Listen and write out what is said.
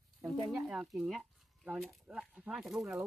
อย่างเช่นเนี้ยอย่างกิ่งเนี้ยเราเนี่ยข้างล่างจากลูกเนี่ยเรา